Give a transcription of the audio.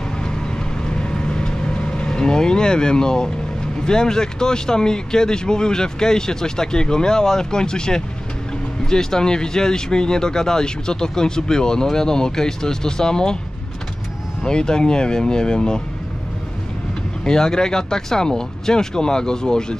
No i nie wiem, no. Wiem, że ktoś tam mi kiedyś mówił, że w case'ie coś takiego miał, ale w końcu się gdzieś tam nie widzieliśmy i nie dogadaliśmy, co to w końcu było. No wiadomo, case to jest to samo. No i tak nie wiem, no. I agregat tak samo, ciężko ma go złożyć.